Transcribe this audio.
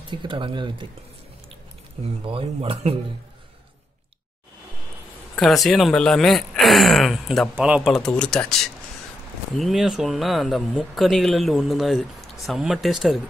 Ticket அடங்கவில்லை, வாயும் அடங்கவில்லை. கடைசியாக நம்ம எல்லாமே இந்த பலாப்பழத்தை உரிச்சாச்சு. உண்மையாக சொன்னால் அந்த முக்கனிகளில் ஒன்று தான் இது. செம்ம டேஸ்ட்டாக இருக்குது.